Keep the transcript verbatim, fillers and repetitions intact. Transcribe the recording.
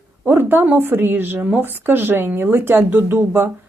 Орда мов ріже, мов скажені, летять до дуба.